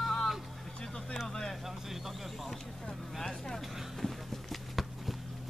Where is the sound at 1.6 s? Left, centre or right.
Centre.